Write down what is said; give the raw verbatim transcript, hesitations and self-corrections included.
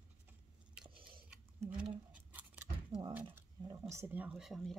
Voilà. Voilà. Alors on sait bien refermer.